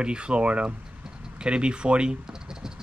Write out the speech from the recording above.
Florida. Can it be 40?